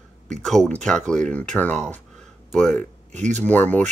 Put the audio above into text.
Be cold and calculated and turn off. But he's more emotional.